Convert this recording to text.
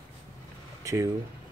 Two.